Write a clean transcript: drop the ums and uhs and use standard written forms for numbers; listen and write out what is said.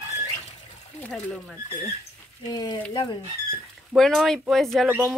Déjalo, Mateo. Bueno, y pues ya lo vamos.